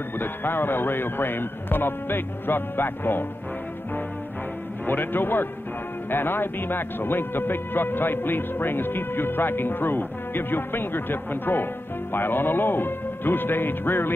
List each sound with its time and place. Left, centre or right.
0.2 s speech: left
4.8 s speech: left